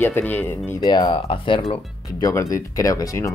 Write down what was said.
Ya tenía ni idea hacerlo. Yo creo que sí, no.